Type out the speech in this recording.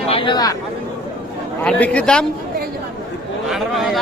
আর বিক্রির দাম?